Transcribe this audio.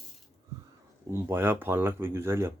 Oğlum bayağı parlak ve güzel yaptı.